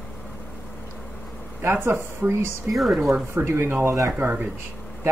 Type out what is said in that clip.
That's a free spirit orb for doing all of that garbage.